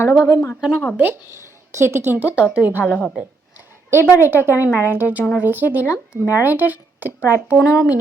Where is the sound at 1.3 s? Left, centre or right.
Right.